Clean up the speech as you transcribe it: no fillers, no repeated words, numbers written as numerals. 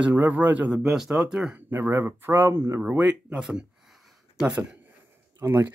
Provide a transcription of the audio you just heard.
And RevRides are the best out there. Never have a problem, never wait, nothing. Nothing. Unlike